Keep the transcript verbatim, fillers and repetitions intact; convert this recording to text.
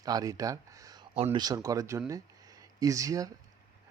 আর এটার অন্বেষণ করার জন্যে ইজিয়ার।